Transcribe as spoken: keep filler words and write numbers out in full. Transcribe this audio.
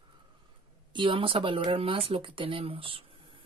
Y vamos a valorar más lo que tenemos.